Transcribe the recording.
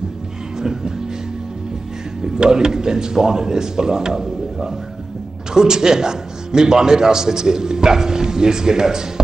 Գարիկ, տենց բաներ ես պլանավորել, հա։ Դու չէ, մի բաներ ասեցի, լավ, ես գնացի։